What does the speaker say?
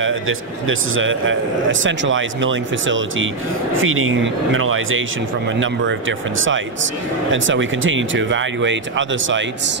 This is a centralized milling facility feeding mineralization from a number of different sites. And so we continue to evaluate other sites.